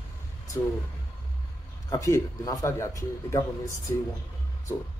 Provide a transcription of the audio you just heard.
to appeal. Then after the appeal, the Gabonese still won. So.